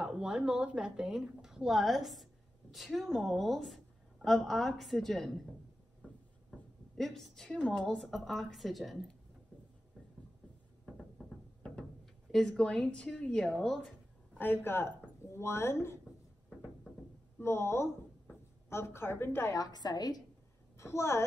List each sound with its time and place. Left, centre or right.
0.0 s a woman's voice: centre
7.0 s a woman's voice: centre
8.0 s a woman's voice: centre
12.3 s a woman's voice: centre
14.4 s speech: left
17.4 s speech: left
19.5 s a woman's voice: left
20.7 s a woman's voice: left